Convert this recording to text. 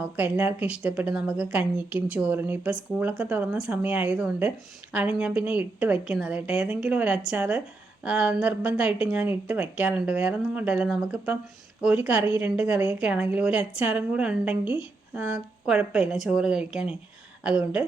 നോക്കാം, എല്ലാവർക്കും ഇഷ്ടപ്പെടും. നമുക്ക് കഞ്ഞിക്കും ചോറിനും ഇപ്പോൾ സ്കൂളൊക്കെ തുറന്ന സമയമായതുകൊണ്ട് ആണ് ഞാൻ പിന്നെ ഇട്ട് വയ്ക്കുന്നത് കേട്ടോ. ഏതെങ്കിലും ഒരു അച്ചാർ നിർബന്ധമായിട്ട് ഞാൻ ഇട്ട് വയ്ക്കാറുണ്ട്. വേറെ ഒന്നും കൊണ്ടല്ല, നമുക്കിപ്പം ഒരു കറി രണ്ട് കറിയൊക്കെ ആണെങ്കിൽ ഒരു അച്ചാറും കൂടെ ഉണ്ടെങ്കിൽ കുഴപ്പമില്ല ചോറ് കഴിക്കാനേ. അതുകൊണ്ട്.